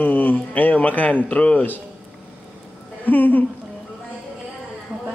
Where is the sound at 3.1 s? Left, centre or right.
Left.